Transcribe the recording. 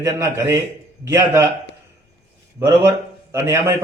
ઘરે ગયા હતા, બરોબર? અને એમાંય.